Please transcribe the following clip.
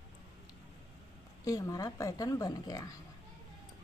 ये हमारा पैटर्न बन गया है।